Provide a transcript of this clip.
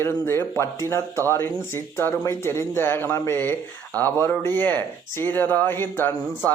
இருந்து பட்டினத்தாரின் சித்தருமை தெரிந்த கணமே அவருடைய சீடராகி தன்